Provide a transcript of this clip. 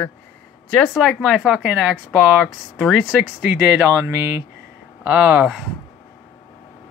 Just like my fucking Xbox 360 did on me.